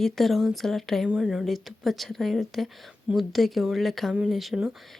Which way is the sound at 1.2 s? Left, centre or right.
Centre.